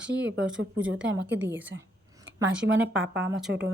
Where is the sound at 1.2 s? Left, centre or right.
Right.